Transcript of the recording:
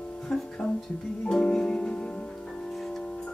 I've come to be.